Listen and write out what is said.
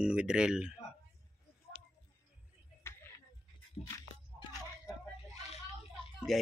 We drill.